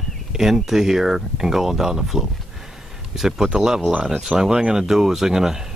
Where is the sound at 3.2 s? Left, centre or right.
Centre.